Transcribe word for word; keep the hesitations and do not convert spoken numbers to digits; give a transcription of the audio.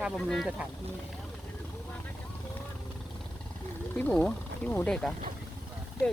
ค่าบำรุงสถานที่ พี่หมู พี่หมูเด็กเหรอ?